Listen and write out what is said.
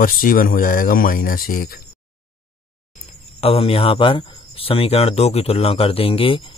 और C1 हो जाएगा -1। अब हम यहाँ पर समीकरण 2 की तुलना कर देंगे।